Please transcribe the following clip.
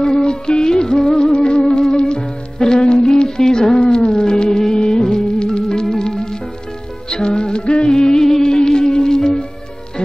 की हो रंगी फिजाएं छा गई।